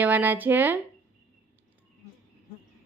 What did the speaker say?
લેવાના છે.